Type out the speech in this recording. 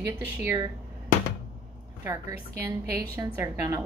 You get the sheer, darker skin patients are gonna